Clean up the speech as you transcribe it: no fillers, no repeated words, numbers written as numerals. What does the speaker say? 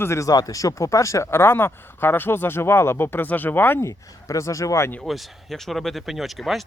Зрізати, щоб, по-перше, рана хорошо заживала, бо при заживанні, ось, якщо робити пеньочки, бачите,